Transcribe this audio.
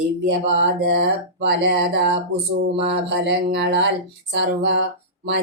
ദിവ്യപാദ ഫലത Kusuma ഫലങ്ങളാൽ Sarva.